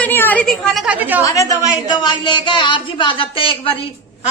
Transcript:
नहीं आ रही थी, खाना खा के जाओ। अरे दवाई लेके आज ही आ जाते एक बारी।